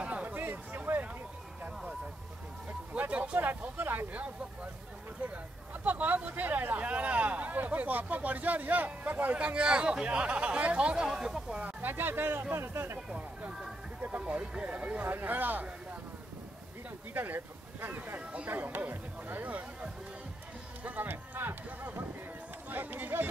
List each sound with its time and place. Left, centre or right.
0.0 s a sound: right
2.9 s a sound: right
3.6 s a sound: right
5.2 s speech: right
9.4 s speech: right
11.1 s speech: centre
11.8 s speech: right
13.5 s speech: centre
14.0 s speech: right
15.0 s speech: right
17.1 s speech: right
20.8 s a sound: right
22.7 s speech: right